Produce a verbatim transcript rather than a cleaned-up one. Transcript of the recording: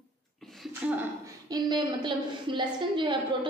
हाँ, इनमें मतलब मोलस्कन जो है प्रोटो।